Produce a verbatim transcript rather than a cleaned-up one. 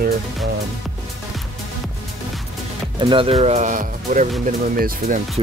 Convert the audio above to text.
Um, another, uh, whatever the minimum is for them to.